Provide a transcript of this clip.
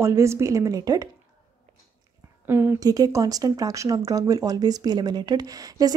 Always be eliminated. ठीक है, constant fraction of drug will always be eliminated. जैसे।